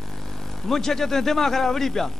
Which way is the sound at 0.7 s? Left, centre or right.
Centre.